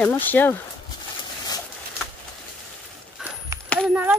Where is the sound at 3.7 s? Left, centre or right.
Centre.